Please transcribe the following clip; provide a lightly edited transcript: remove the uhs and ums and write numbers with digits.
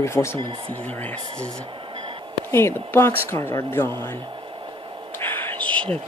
Before someone sees our asses. Hey, the boxcars are gone. I should have.